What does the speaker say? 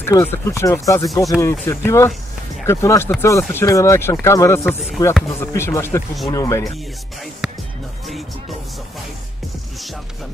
Искаме да се включим в тази готина инициатива, като нашата цел е да спечелим една екшън камера, с която да запишем нашите футболни умения.